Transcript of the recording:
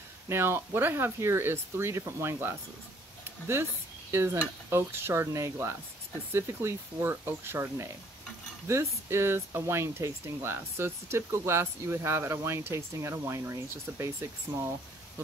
Now, what I have here is three different wine glasses. This is an oaked Chardonnay glass, specifically for oak Chardonnay. This is a wine tasting glass. So it's the typical glass that you would have at a wine tasting at a winery. It's just a basic small little